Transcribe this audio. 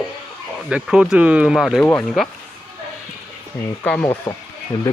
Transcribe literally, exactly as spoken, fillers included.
네크로즈마 레오 아닌가? 음, 까먹었어.